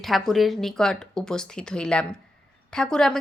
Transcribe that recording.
ঠাকুরের নিকট উপস্থিত হইলাম। ঠাকুর আমাকে।